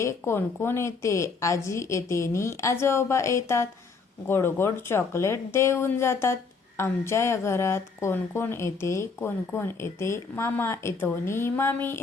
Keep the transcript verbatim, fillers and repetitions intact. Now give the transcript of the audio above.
कोण कोण येते? आजी येते नि आजोबा येतात, गोड गोड चॉकलेट देऊन जातात. आमच्या या घरात कोण कोण येते, कोण कोण येते? मामा येतो नि मामी.